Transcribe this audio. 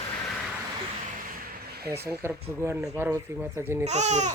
અહીંયા શંકર ભગવાન ને પાર્વતી માતાજીની તસવીર છે.